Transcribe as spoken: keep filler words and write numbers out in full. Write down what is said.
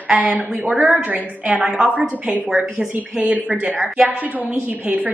And we ordered our drinks, and I offered to pay for it because he paid for dinner. He actually told me he paid for